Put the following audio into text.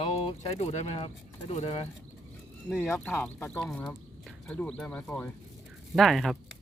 เราใช้ดูดได้ไหมครับ ใช้ดูดได้ไหม นี่ครับถามตากล้องนะครับ ใช้ดูดได้ไหมฟอย ได้ครับ